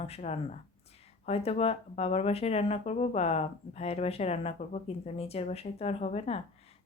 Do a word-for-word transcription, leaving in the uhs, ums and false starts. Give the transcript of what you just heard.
মাংস রান্না। হয়তোবা বাবার বাসায় রান্না করব বা ভাইয়ের বাসায় রান্না করব, কিন্তু নিজের বাসায় তো আর হবে না।